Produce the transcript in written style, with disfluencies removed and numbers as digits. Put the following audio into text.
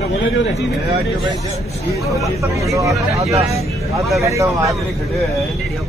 कि भाई 20-25 मिनट आधा घंटा आदमी खड़े हैं।